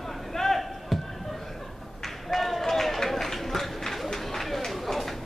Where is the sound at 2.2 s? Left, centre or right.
Centre.